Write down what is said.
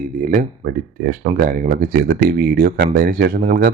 രീതിയിൽ മെഡിറ്റേഷനും കാര്യങ്ങളൊക്കെ ചെയ്തിട്ട് ഈ വീഡിയോ കണ്ടതിന് ശേഷം നിങ്ങൾക്ക്.